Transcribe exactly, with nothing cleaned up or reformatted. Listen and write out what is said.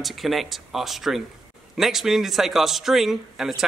To connect our string. Next, we need to take our string and attach